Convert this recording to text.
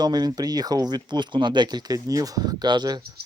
Він приїхав у відпустку на декілька днів, каже,